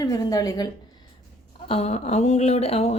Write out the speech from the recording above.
விருந்தாளிகள் அவங்களோட.